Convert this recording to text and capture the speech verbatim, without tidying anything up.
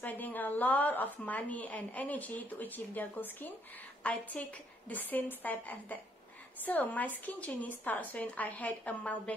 Spending a lot of money and energy to achieve their gold skin, I take the same step as that. So my skin journey starts when I had a mild.